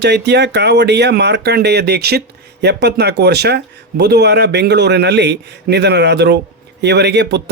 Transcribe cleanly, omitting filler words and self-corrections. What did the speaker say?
ಪಂಚಾಯಿತಿಯ ಕಾವಡಿಯ ಮಾರ್ಕಂಡೇಯ ದೀಕ್ಷಿತ್ 74 ವರ್ಷ ಬುಧವಾರ ಬೆಂಗಳೂರಿನಲ್ಲಿ ನಿಧನರಾದರು. ಇವರಿಗೆ ಪುತ್ರ.